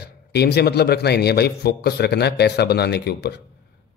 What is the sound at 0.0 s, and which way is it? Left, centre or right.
A man's voice, left.